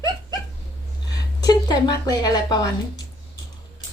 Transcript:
ชื่นใจมากเลยอะไรประมาณนี้